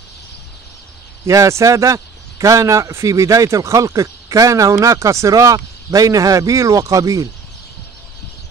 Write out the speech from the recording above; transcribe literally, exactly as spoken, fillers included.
يا سادة، كان في بداية الخلق كان هناك صراع بين هابيل وقابيل.